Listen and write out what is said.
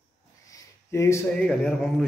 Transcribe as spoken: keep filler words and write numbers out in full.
E é isso aí, galera. Vamos.